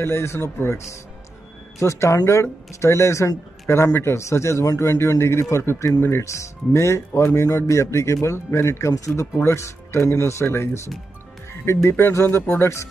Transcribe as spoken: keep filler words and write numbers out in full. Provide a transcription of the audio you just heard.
Sterilization of products. So standard sterilization parameters such as one twenty-one degree for fifteen minutes may or may not be applicable when it comes to the product's terminal sterilization. It depends on the product's